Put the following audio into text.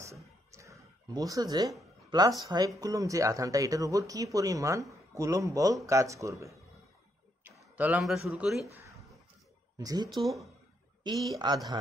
বলছে যে +5 কুলম যে আধানটা, এটার উপর কি পরিমাণ কুলম বল কাজ করবে। তাহলে আমরা শুরু করি। যেহেতু এই আধান